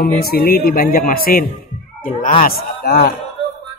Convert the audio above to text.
Domisili di Banjarmasin? Jelas ada.